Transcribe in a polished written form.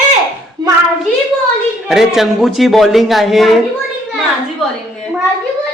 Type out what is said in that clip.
माझी बॉलिंग. अरे, चंगूची बॉलिंग आहे. माझी बॉलिंग आहे. माझी बॉलिंग आहे. माझी.